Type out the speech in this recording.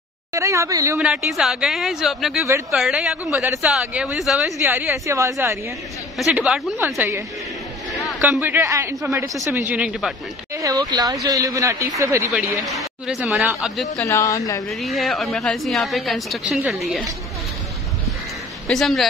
यहाँ पे इल्यूमिनाटीज आ गए हैं जो अपना कोई विर्द पढ़ रहे हैं या कोई मदरसा आ गया, मुझे समझ नहीं आ रही, ऐसी आवाज़ें आ रही हैं। वैसे डिपार्टमेंट कौन सा ही है? Computer and informative system engineering department. ये है वो क्लास जो इल्यूमिनाटीज से भरी पड़ी है। पूरे ज़माना अब्दुल कलाम लाइब्रेरी है और मेरे ख्याल से यहाँ पे कंस्ट्रक्शन चल रही है। वैसे हम।